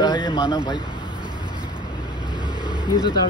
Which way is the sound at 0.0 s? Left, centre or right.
Centre.